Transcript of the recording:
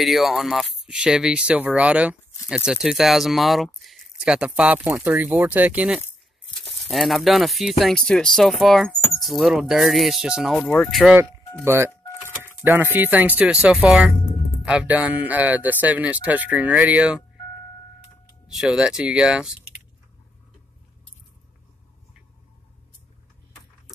Video on my Chevy Silverado. It's a 2000 model. It's got the 5.3 Vortec in it. And I've done a few things to it so far. It's a little dirty. It's just an old work truck, but done a few things to it so far. I've done the 7-inch touchscreen radio. Show that to you guys.